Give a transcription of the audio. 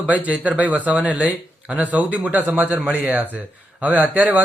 ભાઈ ચૈતરભાઈ વસાવાને લઈ અને સૌથી મોટા સમાચાર મળી રહ્યા છે. હવે અત્યારે વાત.